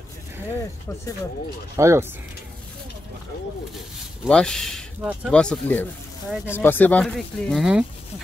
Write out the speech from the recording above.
Спасибо. Adios. Ваш 20 лев. Спасибо. Мгм.